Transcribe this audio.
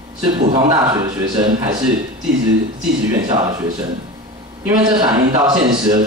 是普通大学的学生还是技职院校的学生？因为这反映到现实的。